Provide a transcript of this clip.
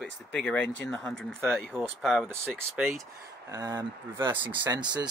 It's the bigger engine, the 130 horsepower with a 6-speed, reversing sensors.